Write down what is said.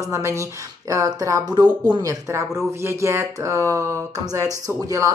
Znamení, která budou umět, která budou vědět, kam zajet, co udělat.